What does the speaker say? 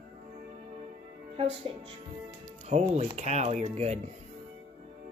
House finch. Holy cow, you're good.